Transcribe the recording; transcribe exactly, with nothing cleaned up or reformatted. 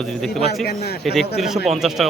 দেখতে পাচ্ছি এটা একত্রিশশো পঞ্চাশ টাকা।